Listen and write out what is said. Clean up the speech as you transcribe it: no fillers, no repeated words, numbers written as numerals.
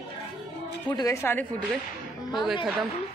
फूट गए सारे, फूट गए, हो गए ख़त्म।